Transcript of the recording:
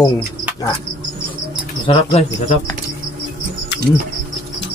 Ah. Masarap guys, masarap.